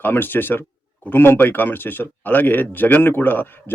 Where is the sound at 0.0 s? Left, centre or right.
Left.